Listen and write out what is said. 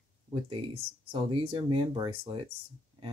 with these. So these are men bracelets.